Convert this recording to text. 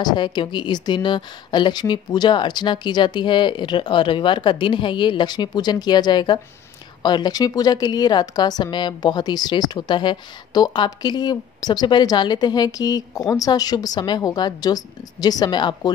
है, क्योंकि इस दिन लक्ष्मी पूजा अर्चना की जाती है और रविवार का दिन है, ये लक्ष्मी पूजन किया जाएगा और लक्ष्मी पूजा के लिए रात का समय बहुत ही श्रेष्ठ होता है। तो आपके लिए सबसे पहले जान लेते हैं कि कौन सा शुभ समय होगा जिस समय आपको।